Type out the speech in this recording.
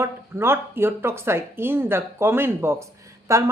Not your টক্সাই in the comment box. তার।